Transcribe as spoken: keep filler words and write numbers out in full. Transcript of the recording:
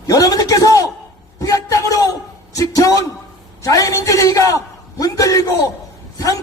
여러분들께서 피와 땀으로 지켜온 자유민주주의가 흔들리고.